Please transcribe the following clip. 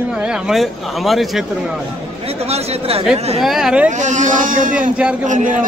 हमारे क्षेत्र में आए। नहीं, तुम्हारे क्षेत्र है। क्षेत्र है। अरे कैसी बात कर दी, NCR के बंदे हैं।